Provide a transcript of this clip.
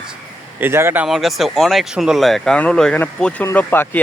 এই জায়গাটা আমার কাছে অনেক সুন্দর লাগে, কারণ হলো এখানে প্রচণ্ড পাখি।